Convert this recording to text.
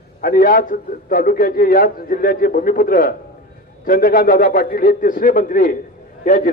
आणि याच तालुक्याचे, याच जिल्ह्याचे भूमिपुत्र चंद्रकांत दादा पाटील हे तिसरे मंत्री या.